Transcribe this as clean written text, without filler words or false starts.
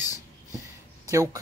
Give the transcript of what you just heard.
Que é o